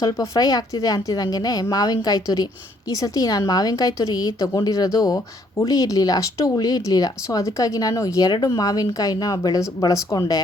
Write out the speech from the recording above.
ಸ್ವಲ್ಪ ಫ್ರೈ ಆಗ್ತಿದೆ ಅಂತಿದ್ದಂಗೆ ಮಾವಿನಕಾಯಿ ತುರಿ. ಈ ಸತಿ ನಾನು ಮಾವಿನಕಾಯಿ ತುರಿ ತೊಗೊಂಡಿರೋದು ಹುಳಿ ಇರಲಿಲ್ಲ, ಅಷ್ಟು ಹುಳಿ ಇರಲಿಲ್ಲ. ಸೊ ಅದಕ್ಕಾಗಿ ನಾನು 2 ಮಾವಿನಕಾಯಿನ ಬಳಸ್ಕೊಂಡೆ.